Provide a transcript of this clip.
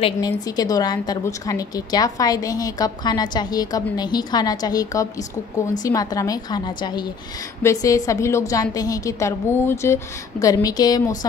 Pregnancy के दौरान तरबूज खाने के क्या फ़ायदे हैं, कब खाना चाहिए, कब नहीं खाना चाहिए, कब इसको कौन सी मात्रा में खाना चाहिए। वैसे सभी लोग जानते हैं कि तरबूज गर्मी के मौसम।